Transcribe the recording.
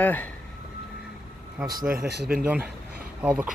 Obviously this has been done, all the